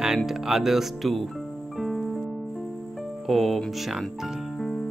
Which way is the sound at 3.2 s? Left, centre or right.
Centre.